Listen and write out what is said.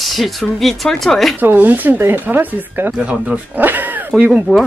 준비 철저해. 저 음치인데 잘할 수 있을까요? 내가 다 만들어줄게. 이건 뭐야?